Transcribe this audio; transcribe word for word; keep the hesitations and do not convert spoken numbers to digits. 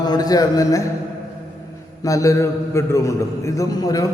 അതിനോട് ചേർന്ന് തന്നെ നല്ലൊരു ബെഡ്റൂമുണ്ട്. ഇതും ഒരു.